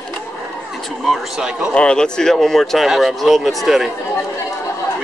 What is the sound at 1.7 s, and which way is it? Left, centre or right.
Speech, centre.